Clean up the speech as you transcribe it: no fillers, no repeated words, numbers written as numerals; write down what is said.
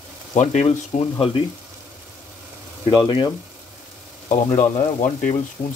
1 table spoon हल्दी ये डाल देंगे हम। अब हमने डालना है 1 टेबल स्पून।